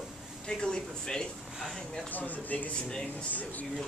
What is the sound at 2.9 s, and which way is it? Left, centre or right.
Speech, centre.